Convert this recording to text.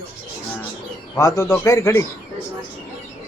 હા, વાતો તો કરી ઘડી.